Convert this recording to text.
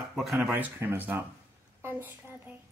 What kind of ice cream is that? Strawberry.